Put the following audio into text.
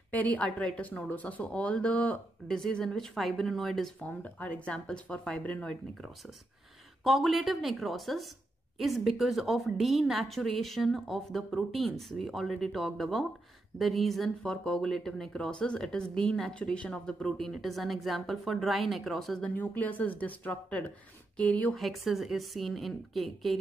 Periarteritis nodosa. So all the disease in which fibrinoid is formed are examples for fibrinoid necrosis. Coagulative necrosis is because of denaturation of the proteins. We already talked about the reason for coagulative necrosis. It is denaturation of the protein. It is an example for dry necrosis. The nucleus is destructed. Karyorrhexis is seen in